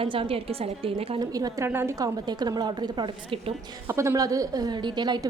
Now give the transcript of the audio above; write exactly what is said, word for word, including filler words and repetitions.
അഞ്ചാം തീയതി ആയിരിക്കും സെലക്ട് ചെയ്യുന്നത്. കാരണം ഇരുപത്തിരണ്ടാം തീയതി ആകുമ്പോഴത്തേക്ക് നമ്മൾ ഓർഡർ ചെയ്ത പ്രോഡക്റ്റ്സ് കിട്ടും. അപ്പോൾ നമ്മളത് ഡീറ്റെയിൽ ആയിട്ട്.